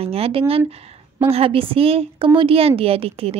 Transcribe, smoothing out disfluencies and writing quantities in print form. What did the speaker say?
Dengan menghabisi, kemudian dia dikirim.